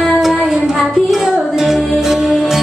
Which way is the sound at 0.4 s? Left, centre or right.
Centre.